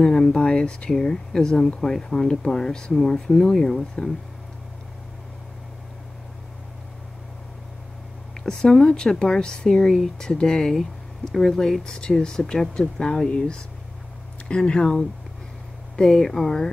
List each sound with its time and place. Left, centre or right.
0.0 s speech: centre
8.5 s speech: centre
16.0 s speech: centre